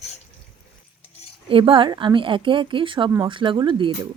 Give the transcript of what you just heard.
এবার আমি একে একে সব মশলাগুলো দিয়ে দেবো।